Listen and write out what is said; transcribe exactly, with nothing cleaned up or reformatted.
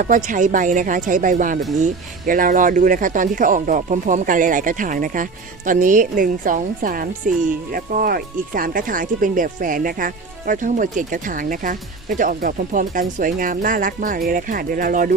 ก็ใช้ใบนะคะ ใช้ใบวางแบบนี้ เดี๋ยวเรารอดูนะคะ ตอนที่เขาออกดอกพร้อม ๆ กันหลาย ๆ กระถางนะคะ ตอนนี้ หนึ่ง สอง สาม สี่ แล้วก็อีก สาม กระถางที่เป็นแบบแฝนนะคะ ก็ทั้งหมด เจ็ด กระถางนะคะ ก็จะออกดอกพร้อม ๆ กันสวยงามน่ารักมากเลยละค่ะ เดี๋ยวเรารอดู